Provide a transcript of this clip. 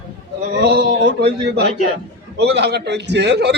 ও টলছে কিন্তু হালকা, ও কিন্তু হালকা টলছে।